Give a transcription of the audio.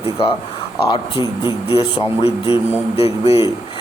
আর্থিক দিক দিয়ে সমৃদ্ধির মুখ দেখবে।